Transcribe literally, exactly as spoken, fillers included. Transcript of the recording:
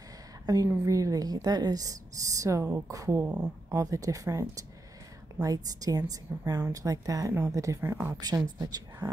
I mean, really, that is so cool. All the different lights dancing around like that and all the different options that you have.